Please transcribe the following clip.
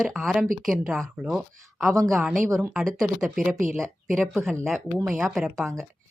ஆரம்பிக்கின்றார்களோ அவங்க அனைவரும் அடுத்தடுத்த பிறப்புகளில் ஊமையாக பிறப்பாங்க.